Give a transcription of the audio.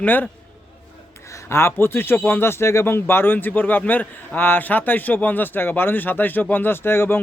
আপনার 2550 টাকা এবং 12 ইঞ্চি পড়বে আপনার 2750 টাকা, 12 ইঞ্চি 2750 টাকা এবং।